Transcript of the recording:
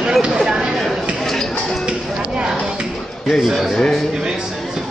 ရိုက်နေပါတယ်။